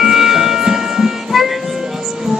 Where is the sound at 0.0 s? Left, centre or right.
Centre.